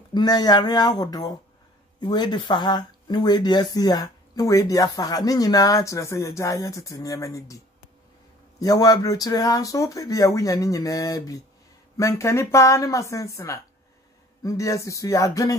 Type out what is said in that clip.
Nnɛ yare ahodoɔ, wei de fa ha, ne wei de asi ha, ne wei de afa ha, ne nyinaa kyerɛ sɛ yɛgyae yɛ tete nneɛma no di. Yɛwɔ aburokyire ha nso wopɛ bi a wonya ne nyinaa bi. Mankani paa ne masensena nde asi so yɛ adwene.